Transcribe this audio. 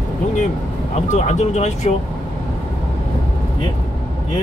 형님, 아무튼 안전운전 하십시오. 예, 예.